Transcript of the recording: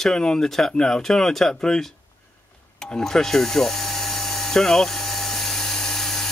Turn on the tap now. Turn on the tap, please. And the pressure will drop. Turn it off.